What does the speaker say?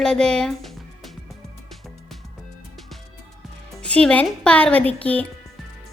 ഉള്ളത്? ശിവൻ പാർവതിക്ക്.